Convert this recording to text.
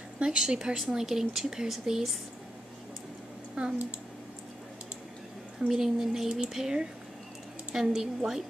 I'm actually personally getting two pairs of these. I'm getting the navy pair and the white.